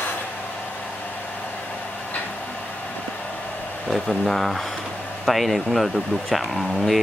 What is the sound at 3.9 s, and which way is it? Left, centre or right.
Speech, centre.